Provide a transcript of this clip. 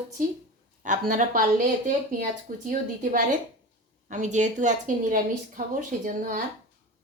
আপনারা পারলে এতে পেঁয়াজ কুচিও দিতে পারেন। আমি যেহেতু আজকে নিরামিষ খাবো সেজন্য আর।